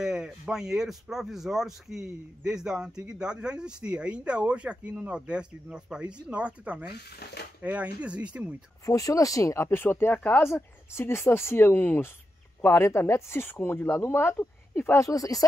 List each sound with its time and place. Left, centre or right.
0.0 s speech: centre
8.8 s speech: left
11.0 s speech: left
12.6 s speech: left
15.0 s speech: left